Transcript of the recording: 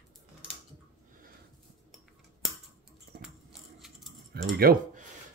There we go.